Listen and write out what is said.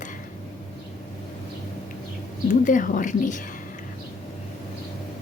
Буде гарний.